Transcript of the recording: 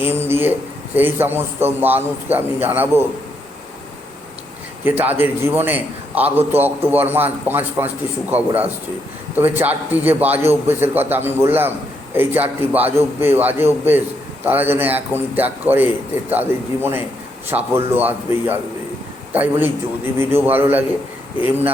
M দিয়ে সেই সমস্ত মানুষকে আমি জানাবো যে তাদের জীবনে আগত অক্টোবর মাস পাঁচটি সুখবর আসছে। তবে চারটি যে বাজে অভ্যেসের কথা আমি বললাম, এই চারটি বাজে অভ্যেস তারা যেন এখনই ত্যাগ করে, যে তাদের জীবনে সাফল্য আসবেই আসবে। তাই বলি, যদি ভিডিও ভালো লাগে এম না।